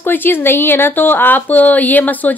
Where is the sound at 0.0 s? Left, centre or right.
Left.